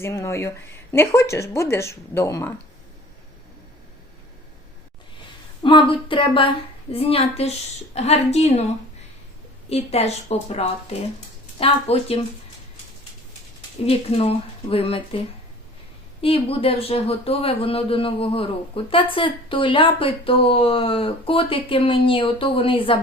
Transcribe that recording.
Зі мною. Не хочеш, будеш вдома. Мабуть, треба зняти ж гардіну і теж попрати, а потім вікно вимити. І буде вже готове воно до Нового року. Та це то ляпи, то котики мені, ото вони й.